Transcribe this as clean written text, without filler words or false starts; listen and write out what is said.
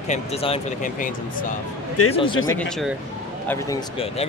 design for the campaigns and stuff. David is just making sure everything's good.